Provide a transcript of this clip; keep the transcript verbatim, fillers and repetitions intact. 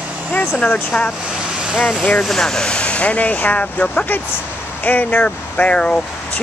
Here's another chap, and here's another. And they have their buckets and their barrel.